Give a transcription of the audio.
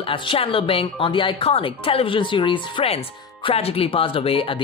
As Chandler Bing on the iconic television series Friends, tragically passed away at the